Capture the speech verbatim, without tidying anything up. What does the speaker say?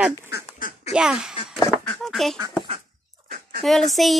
Yeah. Okay. We'll see.